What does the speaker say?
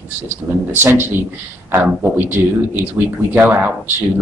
System. And essentially what we do is we go out to